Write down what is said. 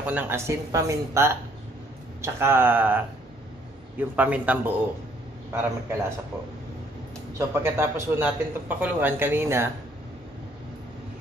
Ako ng asin, paminta, tsaka yung pamintang buo para magkalasa po. So pagkatapos po natin itong pakuluan kanina,